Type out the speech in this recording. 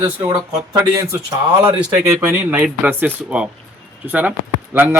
లో కూడా కొత్త డిజైన్స్ చాలా రీస్టాక్ అయిపోయినాయి. నైట్ డ్రెస్సెస్ చూసారా, లంగా.